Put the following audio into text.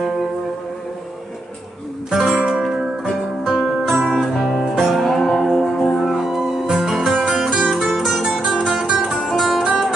(no speech)